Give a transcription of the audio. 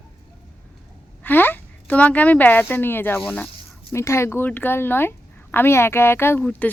হ্যাঁ, তোমাকে আমি বেড়াতে নিয়ে যাব না। মিঠাই গুড গার্ল নয়, আমি একা একা ঘুরতে।